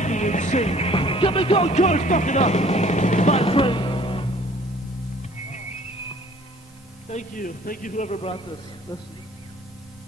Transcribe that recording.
Insane. Come and go, George, fuck it up. My friend. Thank you. Thank you, whoever brought this.